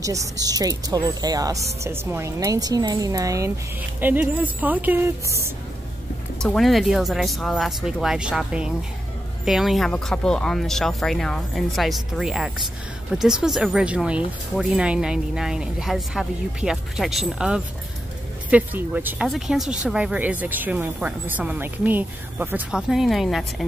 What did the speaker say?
Just straight total chaos this morning. $19.99, and it has pockets. So one of the deals that I saw last week live shopping, they only have a couple on the shelf right now in size 3X, but this was originally $49.99. It has have a UPF protection of 50, which as a cancer survivor is extremely important for someone like me, but for $12.99, that's